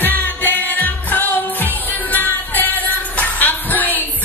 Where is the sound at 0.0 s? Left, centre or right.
Left.